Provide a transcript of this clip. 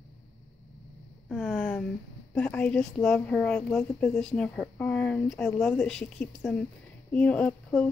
But I just love her. I love the position of her arms. I love that she keeps them, you know, up close.